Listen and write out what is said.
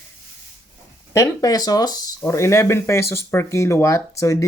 10 pesos or 11 pesos per kilowatt. So,